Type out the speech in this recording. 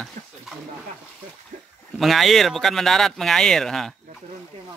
Mengair, bukan mendarat, mengair. Ha.